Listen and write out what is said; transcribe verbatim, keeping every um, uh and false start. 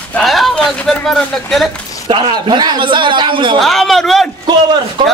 يا ما قبل مرة نقتلك. تعال. أحمد وين؟ كوبر.